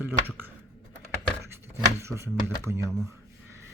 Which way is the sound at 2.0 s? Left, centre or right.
Right.